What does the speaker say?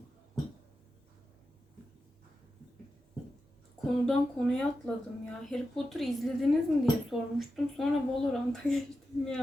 Konudan konuya atladım ya. Harry Potter izlediniz mi diye sormuştum. Sonra Valorant'a geçtim ya.